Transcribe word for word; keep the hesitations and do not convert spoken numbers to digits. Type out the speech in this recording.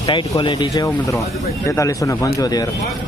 Tight quality છે હો મિત્રો, તેતાલીસો ને પંચોતેર.